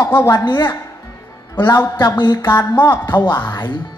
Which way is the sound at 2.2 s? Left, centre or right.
Left.